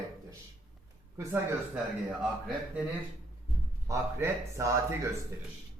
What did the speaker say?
Kısa göstergeye akrep denir. Akrep saati gösterir.